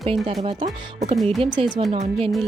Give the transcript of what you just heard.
అయిపోయిన తర్వాత ఒక మీడియం సైజ్ 1 ఆనియన్ని.